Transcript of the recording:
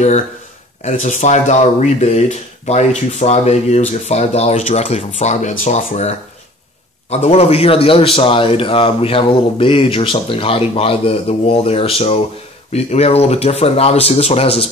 Here, and it says $5 rebate. Buy two Fryman games, get $5 directly from Fryman Software. On the one over here on the other side, we have a little mage or something hiding behind the wall there. So we have a little bit different. And obviously this one has this